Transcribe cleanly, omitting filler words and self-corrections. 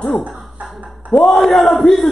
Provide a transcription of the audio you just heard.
Too. Boy, you're a piece of